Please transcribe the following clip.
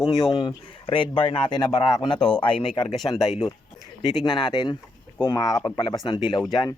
Kung yung red bar natin na barako na to ay may karga siyang dilute. Titignan natin kung makakapagpalabas ng dilaw dyan.